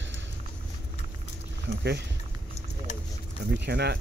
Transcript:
Okay. And we cannot.